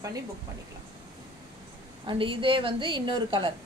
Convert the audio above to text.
பண்ணி புக் பண்ணிக்கலாம். அண்ட் இதே வந்து இன்னொரு கலர்.